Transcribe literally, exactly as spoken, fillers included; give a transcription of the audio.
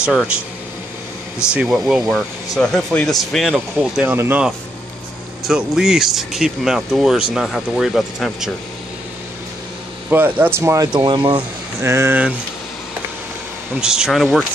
Search to see what will work. So hopefully this fan will cool down enough to at least keep them outdoors and not have to worry about the temperature. But that's my dilemma, and I'm just trying to work.